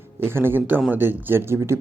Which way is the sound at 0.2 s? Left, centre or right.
Centre.